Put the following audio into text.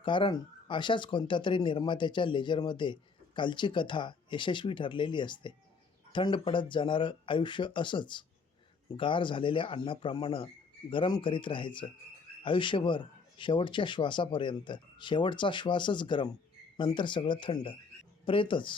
कारण अशाच कोणत्यातरी निर्मात्याच्या लेजरमध्ये कालची कथा यशस्वी ठरलेली असते. थंड पडत जाणारं आयुष्य असंच. गार झालेल्या अन्नाप्रमाणं गरम करीत राहायचं. आयुष्यभर, शेवटच्या श्वासापर्यंत. शेवटचा श्वासच गरम, नंतर सगळं थंड. प्रेतच.